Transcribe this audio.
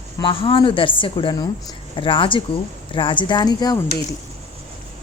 మహానుదర్శకుడను రాజుకు రాజధానిగా ఉండేది.